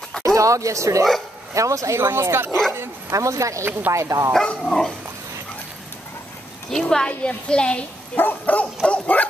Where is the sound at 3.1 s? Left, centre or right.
Right.